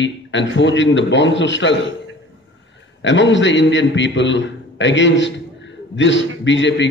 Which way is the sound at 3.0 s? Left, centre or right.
Left.